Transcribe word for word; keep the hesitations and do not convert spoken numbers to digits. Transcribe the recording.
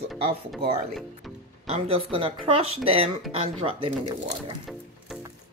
Of garlic. I'm just gonna crush them and drop them in the water.